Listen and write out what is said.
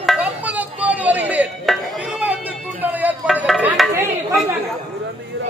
சம்மதத்தோடு வருகிறேன். திருமணத்திற்கு உண்டான ஏற்பாடுகள்.